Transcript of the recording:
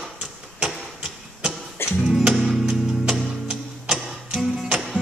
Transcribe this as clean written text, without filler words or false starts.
(no speech)